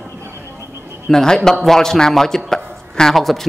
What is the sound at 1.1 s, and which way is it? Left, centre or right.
A man's voice, centre.